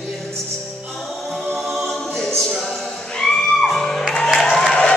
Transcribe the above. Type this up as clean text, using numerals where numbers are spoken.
On this ride.